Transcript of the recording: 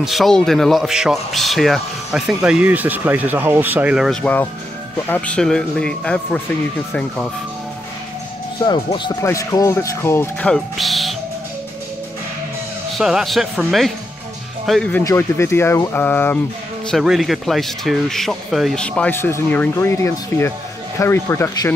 Sold in a lot of shops here. I think they use this place as a wholesaler as well. Got absolutely everything you can think of. So, what's the place called? It's called Copes. So that's it from me. Hope you've enjoyed the video. It's a really good place to shop for your spices and your ingredients for your curry production.